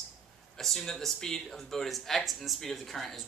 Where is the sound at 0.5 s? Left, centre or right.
Centre.